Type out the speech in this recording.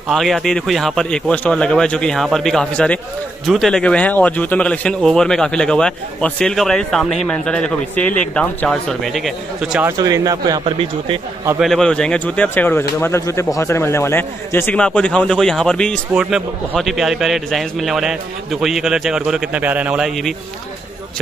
आगे आती है देखो यहाँ पर एक और स्टॉल लगा हुआ है जो कि यहाँ पर भी काफ़ी सारे जूते लगे हुए हैं और जूतों में कलेक्शन ओवर में काफ़ी लगा हुआ है। और सेल का प्राइस सामने ही मेंशन है, देखो भाई सेल एकदम 400 रुपये, ठीक है। तो 400 की रेंज में आपको यहाँ पर भी जूते अवेलेबल हो जाएंगे। जूते आप चेकआउट कर सकते हो, मतलब जूते बहुत सारे मिलने वाले हैं। जैसे कि मैं आपको दिखाऊँ, देखो यहाँ पर भी स्पोर्ट में बहुत ही प्यारे प्यारे डिजाइन मिलने वाले हैं। देखो ये कलर चेकआउट करो कितना प्यारा रहने वाला है, ये भी।